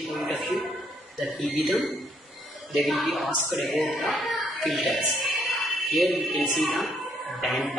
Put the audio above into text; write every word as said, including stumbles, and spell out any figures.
Point of view, the T B they will be asked about the filters. Here you can see the band.